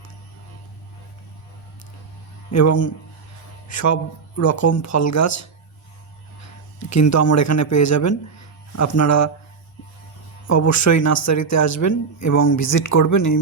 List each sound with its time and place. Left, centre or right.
2.5 s speech: left
6.7 s speech: left
10.4 s speech: left